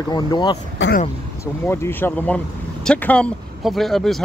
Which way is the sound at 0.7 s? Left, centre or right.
Left.